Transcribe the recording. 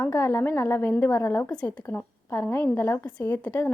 மாங்காய் எல்லாமே நல்லா வெந்து வர அளவுக்கு சேர்த்துக்கணும். பாருங்கள், இந்த அளவுக்கு சேர்த்துட்டு அதை.